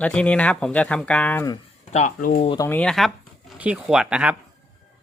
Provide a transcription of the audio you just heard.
และทีนี้นะครับผมจะทำการเจาะรูตรงนี้นะครับ ที่ขวดนะครับ